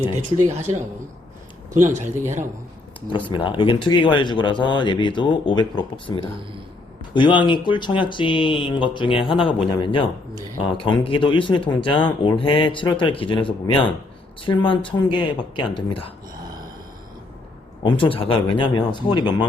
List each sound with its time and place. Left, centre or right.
1.7 s speech: centre
2.0 s speech: right
3.2 s speech: left
17.8 s speech: left